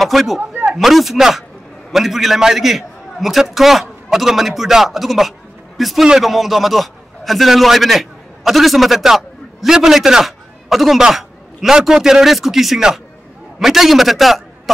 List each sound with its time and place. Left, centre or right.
0.0 s a man's voice: centre
0.4 s snake: right
0.7 s a man's voice: centre